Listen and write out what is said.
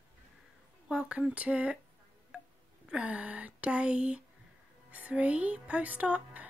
Welcome to day 3 post-op.